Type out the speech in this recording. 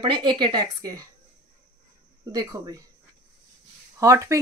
अपने एके टैक्स के। देखो भाई, हॉट पिंक।